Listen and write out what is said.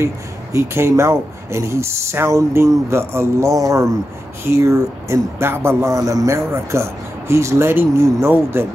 He came out and he's sounding the alarm here in Babylon, America. He's letting you know that.